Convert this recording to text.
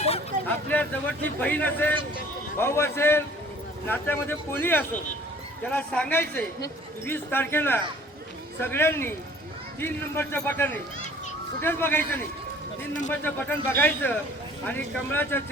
आपल्या जवळची बहीण असेल, भाऊ असेल, नात्यामध्ये कोणी असो, त्याला सांगायचंय की 20 तारखेला सगळ्यांनी 3 नंबरचं बटन आहे, कुठेच बघायचं नाही, 3 नंबरचं बटन बघायचं आणि कमळाच्या.